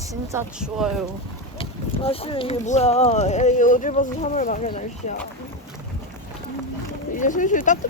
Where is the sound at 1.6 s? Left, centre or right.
Left.